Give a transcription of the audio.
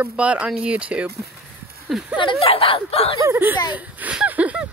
Butt on YouTube. Gonna throw my phone in the face.